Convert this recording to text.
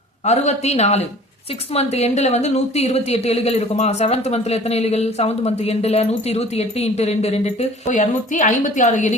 64. Sixth month எண்டில் வந்து 128 எலிகள் இருக்குமா? செவன்த் மந்த்ல எத்தனை எலிகள்? செவன்த் மந்த் எண்டில் 128 இன்ட்டு 2, 2 8, 256 எலி.